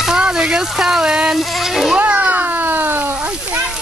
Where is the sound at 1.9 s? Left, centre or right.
Right.